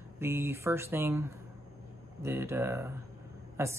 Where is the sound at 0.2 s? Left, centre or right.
Centre.